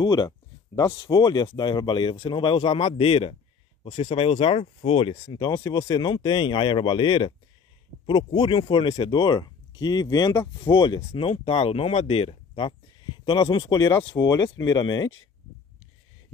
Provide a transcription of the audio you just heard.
Das folhas da erva baleira. Você não vai usar madeira, você só vai usar folhas. Então, se você não tem a erva baleira, procure um fornecedor que venda folhas, não talo, não madeira, tá? Então nós vamos colher as folhas primeiramente.